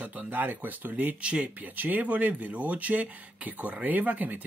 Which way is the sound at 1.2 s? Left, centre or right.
Centre.